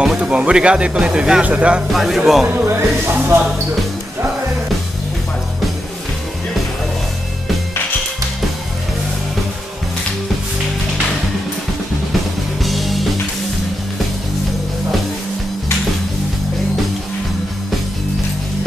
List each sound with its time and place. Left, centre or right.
0.2 s speech: centre
1.9 s speech: centre
2.6 s speech: right
12.6 s music: centre